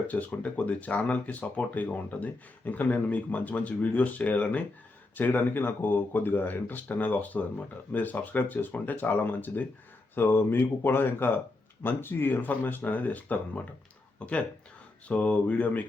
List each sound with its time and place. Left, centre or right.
0.1 s speech: left